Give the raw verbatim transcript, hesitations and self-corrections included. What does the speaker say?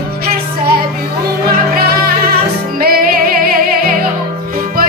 Recebe um abraço meu.